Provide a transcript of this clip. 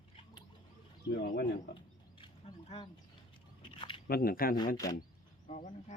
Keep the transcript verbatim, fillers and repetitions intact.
มือออกวันหยังก่อน วันอังคาร วันอังคารถึงวันจันทร์ ออกวันอังคาร